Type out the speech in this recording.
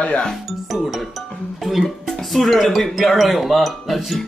素质，注意素质，这不边上有吗？来吃。